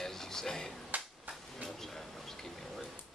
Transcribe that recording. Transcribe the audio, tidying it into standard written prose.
As you say it. You know what I'm saying? I'm just keeping it real.